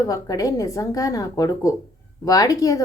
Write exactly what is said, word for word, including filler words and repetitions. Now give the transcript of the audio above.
ఒక్కడే నిజంగా నా కొడుకు. వాడికి ఏదో.